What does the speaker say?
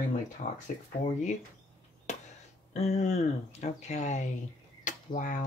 Extremely toxic for you. Okay. Wow.